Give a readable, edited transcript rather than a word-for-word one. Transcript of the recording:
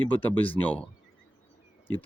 Нібито без нього. І